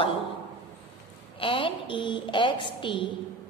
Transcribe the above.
NEXT.